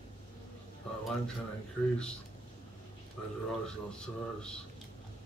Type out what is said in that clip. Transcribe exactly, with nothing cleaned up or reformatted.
But one can increase their devotional service.